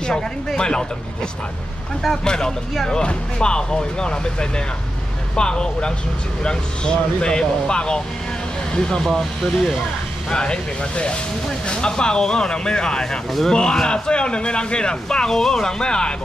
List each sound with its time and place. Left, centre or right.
0.6 s speech: left
2.2 s speech: centre
3.0 s speech: left
9.0 s speech: centre
10.3 s speech: left